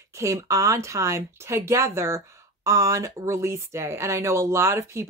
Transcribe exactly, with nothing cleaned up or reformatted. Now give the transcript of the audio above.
came on time together on release day. And I know a lot of people